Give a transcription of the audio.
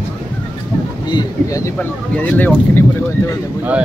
ଇ ପିଆଜି ଲାଗି ଅଟକିନି ପରେ ଏତେବେଳେ ଦେଖୁଛ।